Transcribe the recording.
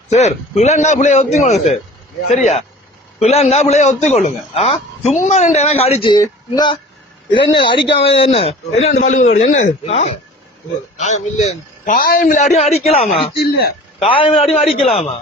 Sir, பிள்ளைன்னா பிள்ளைய ஒத்துக்கொள்ளுங்க sir. சரியா? பிள்ளைன்னா பிள்ளைய ஒத்துக்கொள்ளுங்க. சும்மா நின்று எனக்கு அடிச்சு இந்த இது என்ன அடிக்காம என்ன என்ன பழுகுதோடு என்ன? காயம் இல்லை. காயம் இல்லாட்டியும் அடிக்கலாமா? இல்ல. காயம் இல்லாட்டியும் அடிக்கலாமா?